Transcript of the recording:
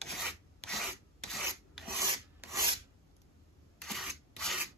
(no speech)